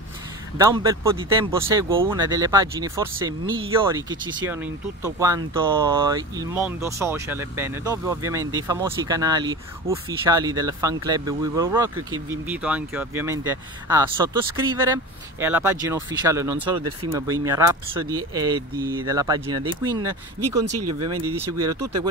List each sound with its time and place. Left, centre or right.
0.6 s speech: centre
20.7 s speech: right
21.1 s speech: centre